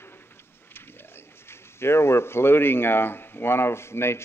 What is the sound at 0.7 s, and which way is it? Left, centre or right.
Speech, left.